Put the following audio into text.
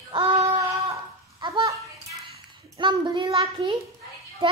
Membeli lagi.